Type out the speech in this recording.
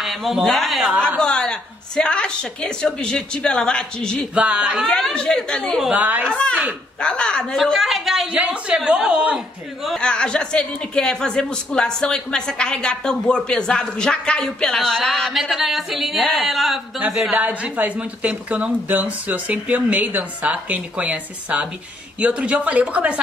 É, montar Né? ela. Agora, você acha que esse objetivo ela vai atingir? Vai. Daquele jeito ali? Vai tá lá, sim. Tá lá, né? Só carregar ele ontem, Gente, chegou ontem. Chegou. A Jaceline quer fazer musculação e começa a carregar tambor pesado, já caiu pela chácara. A meta da Jaceline né? é ela dançar. Na verdade, né? Faz muito tempo que eu não danço. Eu sempre amei dançar, quem me conhece sabe. E outro dia eu falei, eu vou começar